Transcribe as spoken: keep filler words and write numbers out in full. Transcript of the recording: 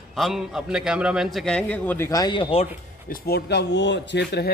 हम अपने कैमरामैन से कहेंगे कि वो दिखाएं, ये हॉट स्पॉट का वो क्षेत्र है।